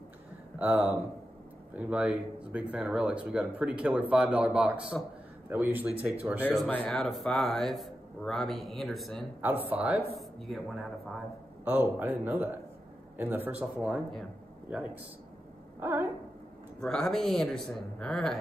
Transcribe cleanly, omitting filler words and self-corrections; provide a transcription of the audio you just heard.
If anybody is a big fan of relics, we got a pretty killer $5 box that we usually take to our shows. There's my out of 5, Robbie Anderson. Out of 5? You get 1 out of 5. Oh, I didn't know that. In the first off the line? Yeah. Yikes. All right. Robbie Anderson. All right.